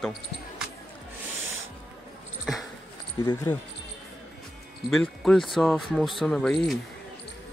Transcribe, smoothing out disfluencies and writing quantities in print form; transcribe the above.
ये देख रहे हो, बिल्कुल साफ मौसम है भाई।